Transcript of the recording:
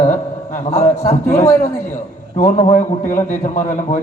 നമ്മുടെ sir tour പോയാൽ വന്നില്ലയോ? ടൂറിന് പോയ കുട്ടികളും ടീച്ചർമാരും എല്ലാം പോയി.